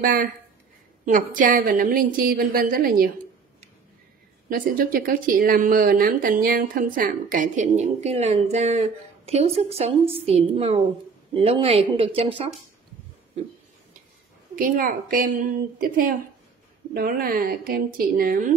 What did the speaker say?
Ngọc trai và nấm linh chi vân vân, rất là nhiều. Nó sẽ giúp cho các chị làm mờ nám tàn nhang, thâm sạm, cải thiện những cái làn da thiếu sức sống, xỉn màu, lâu ngày không được chăm sóc. Cái lọ kem tiếp theo đó là kem trị nám.